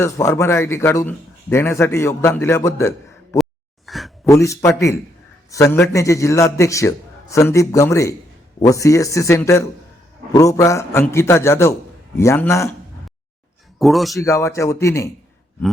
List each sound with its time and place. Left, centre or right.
0.0 s speech: centre
3.8 s a sound: centre
4.3 s speech: centre
13.7 s speech: centre
14.2 s speech: centre